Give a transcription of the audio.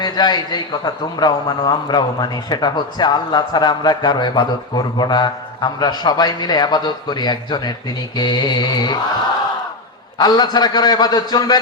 যাই, যেই কথা তোমরাও মানো আমরাও মানি, সেটা হচ্ছে আল্লাহ ছাড়া আমরা কারো ইবাদত করব না। আমরা সবাই মিলে ইবাদত করি একজনের, তিনি কে? আল্লাহ ছাড়া কারো ইবাদত চলবে।